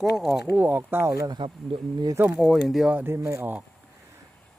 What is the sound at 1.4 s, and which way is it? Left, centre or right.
Speech, right.